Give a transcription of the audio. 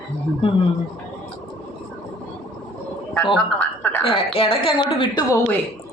ഞങ്ങൾക്കൊന്ന് മനസ്സിലാ. ഇടയ്ക്ക് അങ്ങോട്ട് വിട്ടുപോവേ.